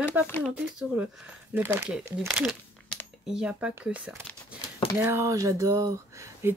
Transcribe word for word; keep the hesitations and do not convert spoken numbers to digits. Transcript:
Même pas présenté sur le, le paquet. Du coup, il n'y a pas que ça. Mais oh, j'adore les